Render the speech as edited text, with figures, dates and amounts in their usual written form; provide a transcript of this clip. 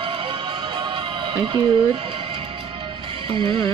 Ang cute. Ano?